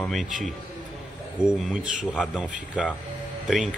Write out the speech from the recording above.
Normalmente, Gol muito surradão fica trinca.